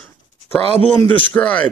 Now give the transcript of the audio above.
Problem described.